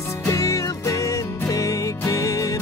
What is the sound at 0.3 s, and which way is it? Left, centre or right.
Music, left.